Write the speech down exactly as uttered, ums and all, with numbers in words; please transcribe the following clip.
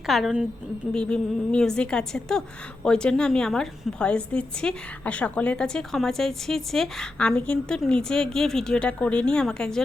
কারণ মিউজিক আছে তো, ওই জন্য আমি আমার ভয়েস দিচ্ছি। আর সকলের কাছে ক্ষমা চাইছি যে আমি কিন্তু নিজে গিয়ে ভিডিওটা করিনি, আমাকে একজন।